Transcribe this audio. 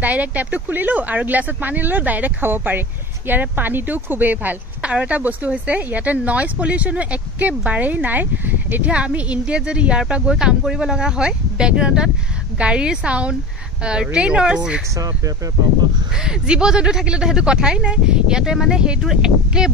Direct টেপটো খুলিলোঁ আৰু গ্লাছত পানী ল'লোঁ, ডাইৰেক্ট খাব পাৰি। ইয়াৰে পানীটো খুবেই ভাল। আৰু এটা বস্তু হৈছে, ইয়াতে নইজ পলিউশ্যনো একেবাৰেই নাই। এতিয়া আমি ইণ্ডিয়াত যদি ইয়াৰ পৰা গৈ কাম কৰিব লগা হয়, বেকগ্ৰাউণ্ডত গাড়ীৰ চাউণ্ড, ট্ৰেইনৰ, জীৱ জন্তু থাকিলেতো সেইটো কথাই নাই। ইয়াতে মানে সেইটোৰ।